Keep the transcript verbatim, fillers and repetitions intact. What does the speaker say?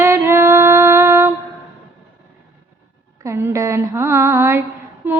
கண்ட நாள்.